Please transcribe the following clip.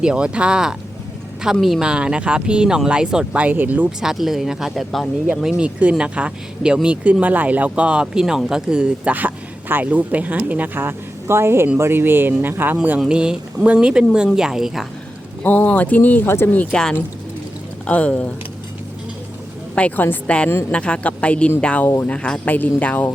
เดี๋ยวถ้ามีมานะคะ พี่หน่องไลฟ์สดไปเห็นรูปชัดเลยนะคะ แต่ตอนนี้ยังไม่มีขึ้นนะคะ เดี๋ยวมีขึ้นเมื่อไหร่แล้วก็พี่หน่องก็คือจะถ่ายรูปไปให้นะคะ ก็ให้เห็นบริเวณนะคะ เมืองนี้เป็นเมืองใหญ่ค่ะอ๋อที่นี่เขาจะมีการ ไปคอนสแตนต์นะคะ กับไปลินเดานะคะ ไปลินเดา